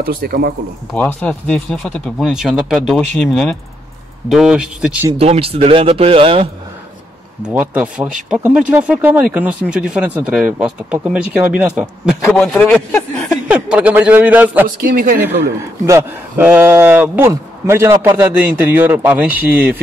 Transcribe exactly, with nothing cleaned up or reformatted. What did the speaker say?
patru sute, cam acolo. Bă, asta e atât de ieftină, frate, pe bune. Și eu am dat pe ea douăzeci și cinci de milioane? două sute cinci, două mii cinci sute de lei am dat pe aia. What the fuck? Și parcă merge la fel ca mea, adică nu simt nicio diferență între asta. Parcă merge chiar mai bine asta. Dacă mă întrebi, parcă merge mai bine asta. O schimbi, Mihai, nu e problemă. Da. Uh, bun, mergem la partea de interior, avem și